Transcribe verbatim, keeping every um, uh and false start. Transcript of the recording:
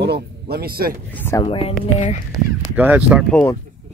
Hold on. Let me see. Somewhere in there. Go ahead, start pulling.